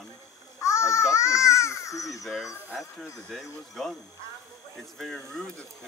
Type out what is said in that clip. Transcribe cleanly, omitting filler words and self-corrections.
Has got no business to be there after the day was gone. It's very rude of him.